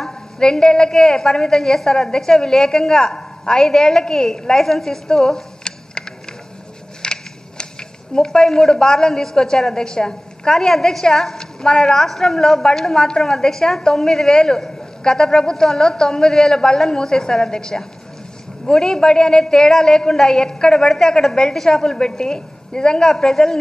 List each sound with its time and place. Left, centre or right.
0.4 s a woman's voice: centre
7.0 s a sound: centre
8.1 s a woman's voice: centre